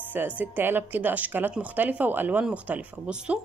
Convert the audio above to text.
ست علب كده، اشكالات مختلفة وألوان مختلفة. بصوا.